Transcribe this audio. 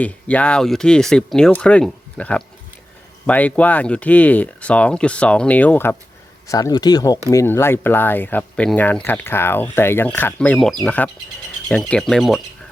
ยาวอยู่ที่ 10 นิ้วครึ่งนะครับ ใบกว้างอยู่ที่ 2.2 นิ้วครับ สันอยู่ที่ 6 มิลไล่ปลายครับ เป็นงานขัดขาวแต่ยังขัดไม่หมดนะครับ ยังเก็บไม่หมด